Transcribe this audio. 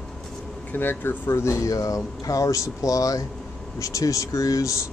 Connector for the power supply. There's two screws.